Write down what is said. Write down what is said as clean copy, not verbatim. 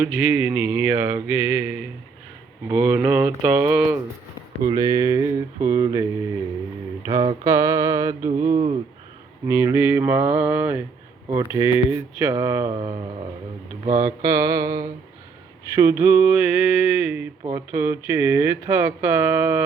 বুঝিনি আগে। বনতল ফুলে ফুলে ঢাকা, দূর নীলিমায় ওঠে চাঁদ বাঁকা, শুধু এই পথ চেয়ে থাকা।